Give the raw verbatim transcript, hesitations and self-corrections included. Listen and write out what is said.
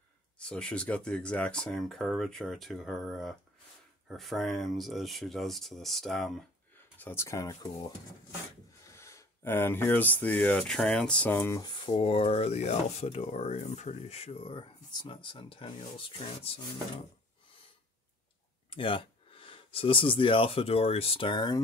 So she's got the exact same curvature to her, uh, her frames as she does to the stem. So that's kind of cool. And here's the uh, transom for the Alpha Dory, I'm pretty sure. It's not Centennial's transom, no. Yeah. So this is the Alpha Dory stern.